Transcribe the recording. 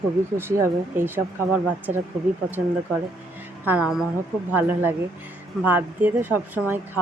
খুবই খুশি হবে। এইসব খাবার বাচ্চারা খুবই পছন্দ করে, আর আমারও খুব ভালো লাগে। ভাত দিয়ে তো সবসময়।